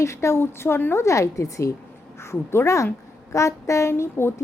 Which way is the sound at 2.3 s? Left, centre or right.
Left.